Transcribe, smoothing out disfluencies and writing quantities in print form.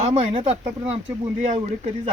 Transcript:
महिन्यात आतापर्यंत आमची बुंदी एवढी कधी.